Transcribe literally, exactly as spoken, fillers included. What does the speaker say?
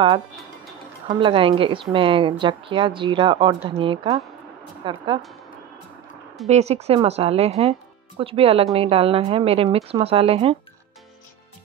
बाद हम लगाएंगे इसमें जखिया, जीरा और धनिए का तड़का। बेसिक से मसाले हैं, कुछ भी अलग नहीं डालना है, मेरे मिक्स मसाले हैं।